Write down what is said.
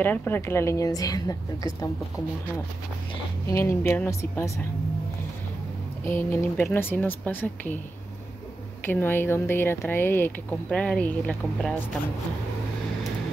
Esperar para que la leña encienda, porque está un poco mojada. En el invierno así pasa. En el invierno así nos pasa que no hay dónde ir a traer y hay que comprar y la comprada está mojada.